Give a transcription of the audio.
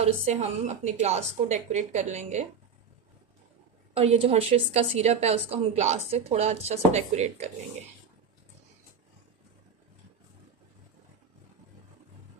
और उससे हम अपने ग्लास को डेकोरेट कर लेंगे। और ये जो हर्शीज़ का सिरप है उसको हम ग्लास से थोड़ा अच्छा सा डेकोरेट कर लेंगे।